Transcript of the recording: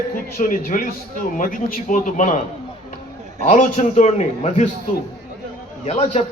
కూర్చొని జ్వలిస్తూ మదించిపోతూ మన ఆలోచనతో మధిస్తూ ఎలా.